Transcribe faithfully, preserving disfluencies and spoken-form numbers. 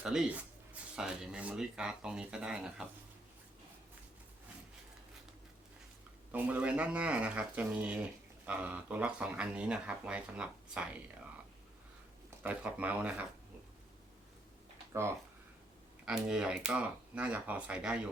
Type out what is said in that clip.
ตเตอรี่ใส่ memory card ตรงนี้ก็ได้นะครับ ตรงบริเวณด้านหน้านะครับ จะมีตัวล็อกสองอันนี้นะครับ ไว้สำหรับใส่ tripod mount นะครับ ก็ อันใหญ่ๆก็น่าจะพอใส่ได้อยู่